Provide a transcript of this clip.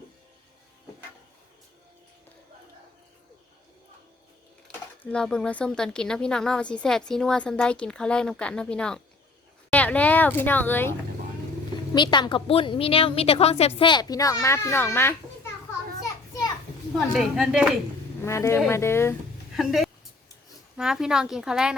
รอเบิ่งรอส้มตอนกินเนาะพี่น้องเนาะว่าสิแซ่บสินัวซำได้กินข้าวแรกนำกันเนาะพี่น้องแล้วแล้วพี่น้องเอ้ย มีตำข้าวปุ้นมีแนวมีแต่ของแซ่บๆพี่น้องมาพี่น้องมา มีแต่ของแซ่บ ฮันเดฮันเด มาเด้อมาเด้อ ฮันเด มาพี่น้องกินข้าวแรก